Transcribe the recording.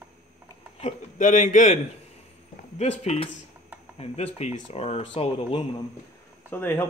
That ain't good. This piece and this piece are solid aluminum, so they help.